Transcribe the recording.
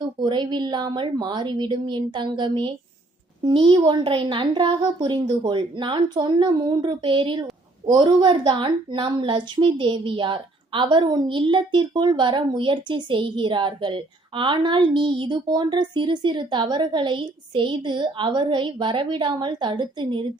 குறைவில்லாமல் மாறிவிடும் என் தங்கமே. நீ ஒன்றை நன்றாக புரிந்து கொள். நான் சொன்ன 3 பேரில் ஒருவர்தான் நம் லட்சுமி தேவியார். அவர் உன் இல்லத்திற்குள் வர முயற்சி செய்கிறார்கள். ஆனால் நீ இது போன்ற சிறு சிறு தவறுகளை செய்து அவரை வரவிடாமல் தடுத்து நிறுத்தி.